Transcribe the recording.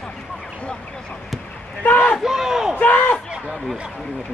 Słaby jest, kurwa.